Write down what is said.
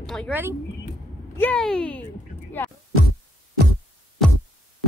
Are you ready? Yay! Yeah.